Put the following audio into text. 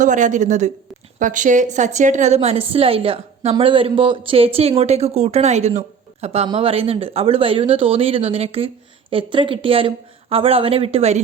പറയാതിരുന്നത്. പക്ഷേ സച്ചിയേട്ടൻ അത് മനസ്സിലായില്ല. നമ്മൾ വരുമ്പോൾ ചേച്ചി ഇങ്ങോട്ടേക്ക് കൂട്ടണമായിരുന്നു. അപ്പം അമ്മ പറയുന്നുണ്ട്, അവൾ വരുമെന്ന് തോന്നിയിരുന്നു നിനക്ക്? എത്ര കിട്ടിയാലും അവൾ അവനെ വിട്ട് വരില്ല.